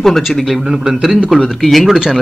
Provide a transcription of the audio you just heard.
போன்ற செய்திகளை உடனுக்குடன் தெரிந்து கொள்வதற்கு எங்களுடைய சேனல்.